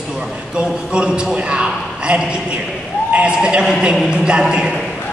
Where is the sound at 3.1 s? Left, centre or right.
Centre.